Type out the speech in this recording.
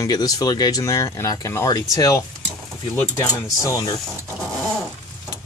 Get this filler gauge in there, and I can already tell if you look down in the cylinder,